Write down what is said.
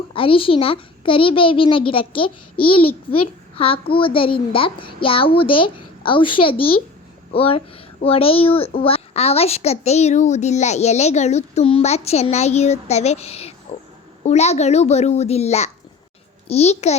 ಅರಿಶಿನ, ಕರಿಬೇವಿನ ಗಿಡಕ್ಕೆ ಈ ಲಿಕ್ವಿಡ್ ಹಾಕುವುದರಿಂದ ಯಾವುದೇ ಔಷಧಿ ಹೊಡೆಯುವ ಅವಶ್ಯಕತೆ ಇರುವುದಿಲ್ಲ. ಎಲೆಗಳು ತುಂಬ ಚೆನ್ನಾಗಿರುತ್ತವೆ, ಹುಳಗಳು ಬರುವುದಿಲ್ಲ. ಈ.